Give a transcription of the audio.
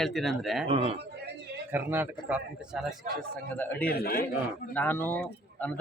ಹೇಳ್ತೀನಿ ಅಂದ್ರೆ, ಕರ್ನಾಟಕ ಪ್ರಾಥಮಿಕ ಶಾಲಾ ಶಿಕ್ಷಕ ಸಂಘದ ಅಡಿಯಲ್ಲಿ ನಾನು.